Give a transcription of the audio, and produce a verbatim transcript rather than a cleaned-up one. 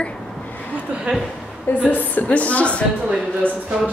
What the heck? Is this, this is just ventilated though, so it's probably